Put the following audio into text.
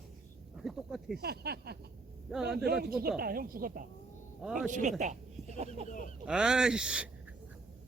아니, 똑같아. 씨. 야, 안 돼, 나 죽었다. 형 죽었다. 형 죽었다. 아, 형 죽었다. 아이씨.